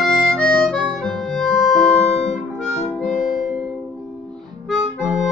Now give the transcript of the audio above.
(no speech)